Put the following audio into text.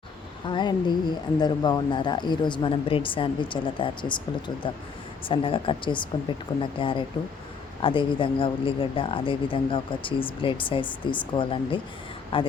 Hi అండి, అందరూ బాగున్నారా? ఈరోజు మనం బ్రెడ్ శాండ్విచ్ ఎలా తయారు చేసుకోవాలో చూద్దాం. సన్నగా కట్ చేసుకొని పెట్టుకున్న క్యారెట్, అదేవిధంగా ఉల్లిగడ్డ, అదేవిధంగా ఒక cheese bread size తీసుకోవాలండి. అదే.